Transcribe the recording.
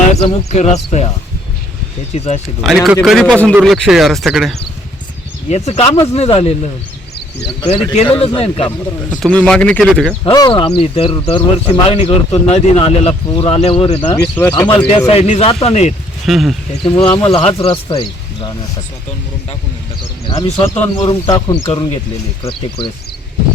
उन्हाळ्याचा मुख्य रस्ता आहे हा. त्याचीच अशी आणि कधीपासून दुर्लक्ष आहे या रस्त्याकडे? याचं कामच नाही झालेलं, कधी केलेलंच नाही ना काम. तुम्ही मागणी केली होती का? हो, आम्ही दरवर्षी मागणी करतो. नदी आलेला पूर आल्यावर आहे ना, आम्हाला त्या साईडनी जाता नाही येत. त्याच्यामुळे आम्हाला हाच रस्ता आहे जाण्यासाठी. आम्ही स्वतःहून मुरुम टाकून करून घेतलेले प्रत्येक वेळेस.